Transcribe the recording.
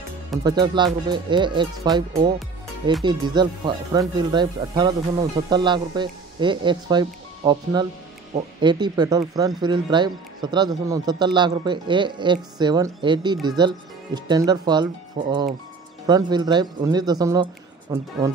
49 lakh रुपए। AX5 O AT diesel front wheel drive 18.69 lakh रुपए। AX5 optional AT petrol front wheel drive 17.69 lakh रुपए। AX7 AT diesel standard front wheel drive 19.